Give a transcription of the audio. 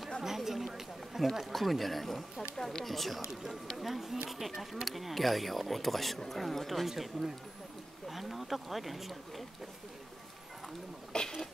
何時にもう来るんじゃないの、電車が。何時に来て始まってない。ギャーギャー音がしてるから。うん、音がしてる。あんな音か、電車って。